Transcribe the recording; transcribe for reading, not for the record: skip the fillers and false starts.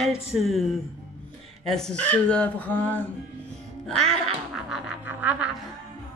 Altid er så sød og rar.